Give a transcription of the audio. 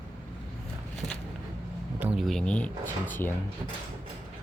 ต้องอยู่อย่างนี้เฉียงๆ